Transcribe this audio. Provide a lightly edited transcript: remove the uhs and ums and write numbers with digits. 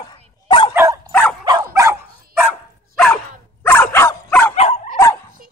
She, I think she.